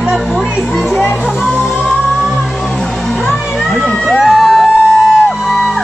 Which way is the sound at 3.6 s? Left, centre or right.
Centre.